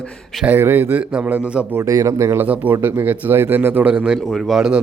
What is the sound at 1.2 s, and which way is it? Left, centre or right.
Speech, right.